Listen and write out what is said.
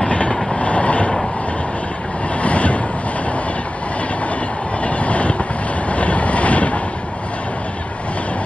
(no speech)